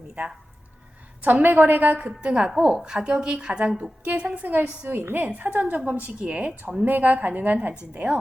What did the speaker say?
전매 거래가 급등하고 가격이 가장 높게 상승할 수 있는 사전점검 시기에 전매가 가능한 단지인데요.